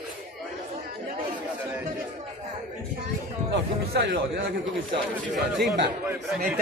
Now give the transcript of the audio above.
No, il commissario no, anche il commissario. Sì, ma